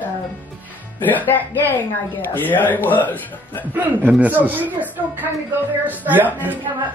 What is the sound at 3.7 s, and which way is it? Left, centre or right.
A man's voice, right.